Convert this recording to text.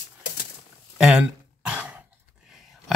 And I